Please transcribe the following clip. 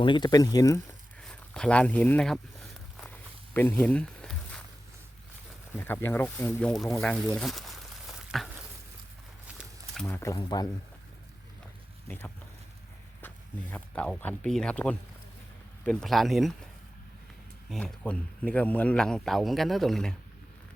รงนี้ก็จะเป็นหิน พลานหินนะครับ เป็นหิน นะครับ ยังรกยังลงรังอยู่นะครับ อ่ะ มากลางวัน นี่ครับ นี่ครับเต่าพันปีนะครับ ทุกคน เป็นพลานหิน นี่ทุกคนนี่ก็เหมือนรังเต่าเหมือนกันนะตรงนี้นะ